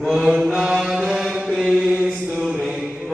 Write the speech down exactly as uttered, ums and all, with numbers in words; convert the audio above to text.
உன்னாதர் கிறிஸ்துவே.